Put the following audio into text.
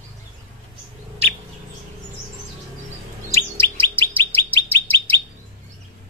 (no speech)